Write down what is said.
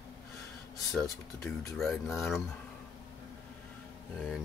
Sets with the dudes riding on them. And